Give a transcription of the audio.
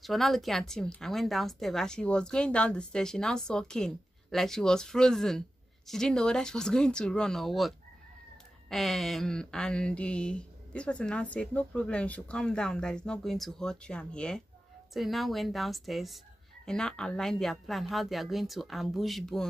She was now looking at him and went downstairs. As she was going down the stairs, she now saw Cain. Like she was frozen. She didn't know whether she was going to run or what. And this person now said, no problem, you should come down. That is not going to hurt you. I'm here. So they now went downstairs and now aligned their plan how they are going to ambush Bone.